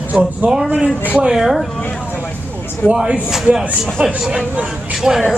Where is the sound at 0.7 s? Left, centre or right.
Right.